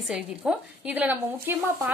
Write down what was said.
எழுதியிருக்கோம். இதுல நம்ம முக்கியமா.